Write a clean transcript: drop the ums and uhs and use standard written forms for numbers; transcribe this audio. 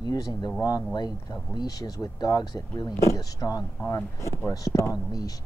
Using the wrong length of leashes with dogs that really need a strong arm or a strong leash.